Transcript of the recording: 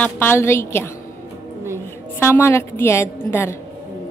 आप पाल रही क्या? नहीं। सामान रख दिया है इधर।